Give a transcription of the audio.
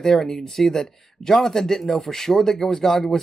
There, and you can see that Jonathan didn't know for sure that God was